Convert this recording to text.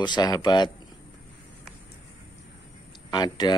Sahabat, ada